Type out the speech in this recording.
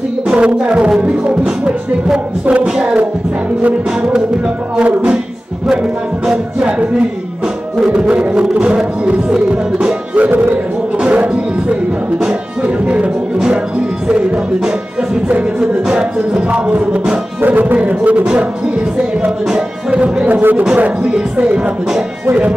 To your bone marrow. Before we switch, they call me Storm Shadow. Stab me with an arrow, open up my arteries. Recognize that it's Japanese. Wait a minute, hold your breath, we ain't saying nothing yet. Wait a minute, hold your breath, we ain't saying nothing yet. Wait a minute, hold your breath, we ain't saying nothing yet. As we take it to the depths and the powers of the breath. Wait a minute, hold your breath, we ain't saying nothing yet. Wait a minute, hold your breath, we ain't saying nothing yet. Wait a